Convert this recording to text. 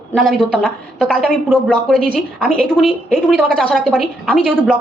নাহলে আমি ধরতাম না। তো কালকে আমি পুরো ব্লক করে দিয়েছি। আমি এইটুকুনি তোমার কাছে আশা রাখতে পারি, আমি যেহেতু ব্লক।